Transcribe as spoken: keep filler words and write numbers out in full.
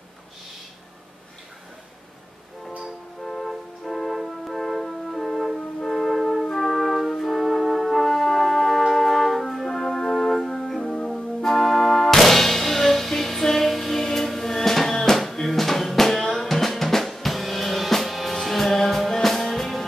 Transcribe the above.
Let me take you down to the garden. Strawberry.